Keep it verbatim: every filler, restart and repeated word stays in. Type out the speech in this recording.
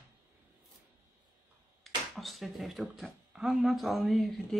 Astrid heeft ook de hangmat alweer gedicht.